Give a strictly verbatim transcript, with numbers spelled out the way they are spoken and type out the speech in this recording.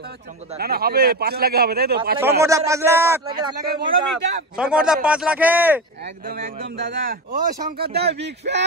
না না হবে, পাঁচ লাখে হবে, তাই তো? শঙ্করদা পাঁচ লাখ, শঙ্করদা পাঁচ লাখে। একদম একদম দাদা। ও শঙ্কর দা বিগ ফ্যান।